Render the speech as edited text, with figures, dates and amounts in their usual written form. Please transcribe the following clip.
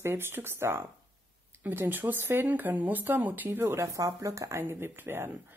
Webstücks dar. Mit den Schussfäden können Muster, Motive oder Farbblöcke eingewebt werden.